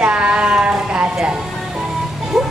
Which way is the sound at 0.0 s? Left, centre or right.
Right.